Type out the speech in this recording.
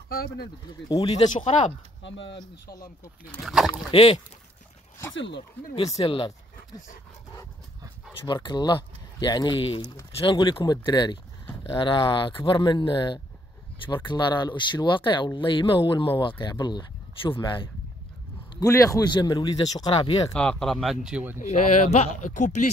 بنا نبدلو بيد. ووليداتو قراب. اما ان شاء الله مكوبلي. إيه جلسي الأرض. جلسي الأرض. تبارك الله. يعني اش غنقول لكم الدراري، راه كبر من تبارك الله، راه الشيء الواقع والله ما هو المواقع بالله. شوف معايا، قول لي أخويا جمال، وليداتو قراب ياك؟ قراب مع انت واد ان شاء الله. Couplé.